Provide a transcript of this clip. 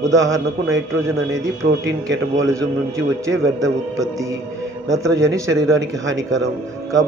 ఉదాహరణకు నైట్రోజన్ అనేది protein catabolism నుంచి వచ్చే వ్యర్థ ఉత్పత్తి. నత్రజని శరీరానికి హానికరం.